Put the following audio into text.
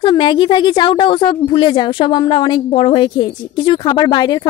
তো ম্যাগি ফ্যাগি চাউটা ওসব ভুলে যাও, সব আমরা অনেক বড় হয়ে খেয়েছি। কিছু খাবার বাইরের।